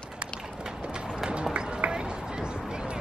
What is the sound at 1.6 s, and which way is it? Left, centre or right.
Run, right.